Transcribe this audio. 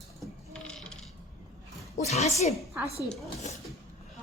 오, 40. 40.